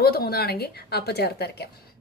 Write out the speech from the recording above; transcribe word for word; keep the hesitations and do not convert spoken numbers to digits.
തോന്നുകയാണെങ്കിൽ അപ്പം ചേർത്തരയ്ക്കാം.